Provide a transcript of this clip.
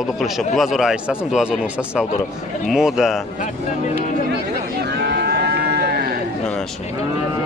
Qilishyapti. 2800 so'm, 2900 savdo. Moda. Mana shu.